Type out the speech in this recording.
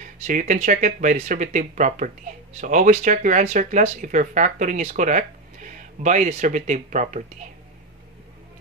So you can check it by distributive property. So always check your answer, class, if your factoring is correct by distributive property.